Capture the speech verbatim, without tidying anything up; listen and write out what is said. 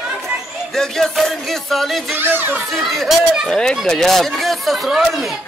देखिए सर, इनकी साली जी ने कुर्सी दी है। गजब। इनके ससुराल में।